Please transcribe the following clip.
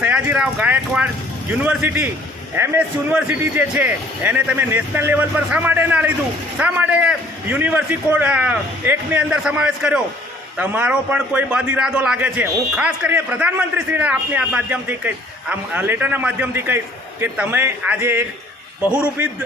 Sayajirao Gaekwad university, MS university જે છે, એને તમે નેશનલ લેવલ પર શા માટે ના લીધું? શા માટે યુનિવર્સિટી કોડ એક્ટની અંદર સમાવેશ કર્યો? તમારો પણ કોઈ બદ ઇરાદો લાગે છે. હું ખાસ કરીને પ્રધાનમંત્રીશ્રીને આપની આ માધ્યમથી કહીશ, આ લેટરના માધ્યમથી કહીશ કે તમે આજે એક બહુરૂપી.